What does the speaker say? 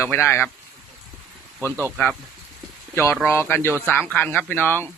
ไม่ได้ครับ ฝนตกครับ จอดรอกันอยู่3 คันครับพี่น้อง